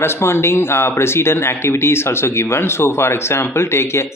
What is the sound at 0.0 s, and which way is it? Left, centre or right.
Speech, left.